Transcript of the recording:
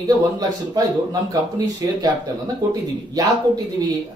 1 ಲಕ್ಷ ರೂಪಾಯಿದು ನಮ್ company share capital ಅನ್ನ ಕೊಟ್ಟಿದೀವಿ. ಯಾಕೆ ಕೊಟ್ಟಿದೀವಿ?